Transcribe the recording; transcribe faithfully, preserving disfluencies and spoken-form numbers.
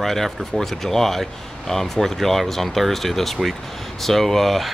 Right after fourth of July. Um, fourth of July was on Thursday this week. So uh,